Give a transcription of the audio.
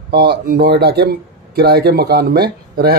नोएडा के किराए के मकान में रह।